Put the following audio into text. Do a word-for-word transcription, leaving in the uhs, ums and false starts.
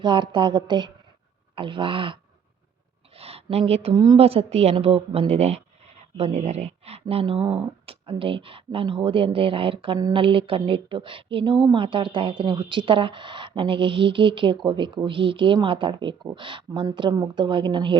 ಅರ್ಥ ಆಗುತ್ತೆ ಅಲ್ವಾ? ನನಗೆ ತುಂಬ ಸರ್ತಿ ಅನುಭವಕ್ಕೆ ಬಂದಿದೆ, ಬಂದಿದ್ದಾರೆ. ನಾನು ಅಂದರೆ ನಾನು ಹೋದೆ ಅಂದರೆ ರಾಯರ ಕಣ್ಣಲ್ಲಿ ಕಣ್ಣಿಟ್ಟು ಏನೋ ಮಾತಾಡ್ತಾ ಇರ್ತೀನಿ ಹುಚ್ಚಿ ಥರ. ನನಗೆ ಹೀಗೇ ಕೇಳ್ಕೋಬೇಕು, ಹೀಗೇ ಮಾತಾಡಬೇಕು, ಮಂತ್ರಮುಗ್ಧವಾಗಿ ನಾನು.